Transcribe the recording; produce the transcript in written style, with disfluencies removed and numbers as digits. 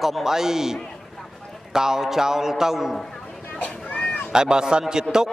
កុំអីកោចោលទៅ ហើយបើសិនជាទុក។